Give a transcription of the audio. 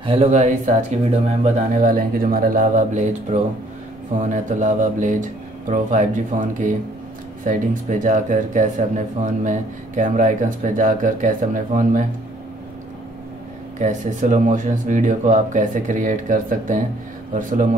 Hello guys, आज की video में हम बताने वाले हैं कि जो हमारा लावा Blaze pro phone है, तो लावा Blaze pro 5G phone की सेटिंग्स पे जाकर कैसे अपने फ़ोन में कैमरा आइकन्स पे जाकर कैसे अपने फ़ोन में कैसे slow motion video को आप कैसे क्रिएट कर सकते हैं और स्लो।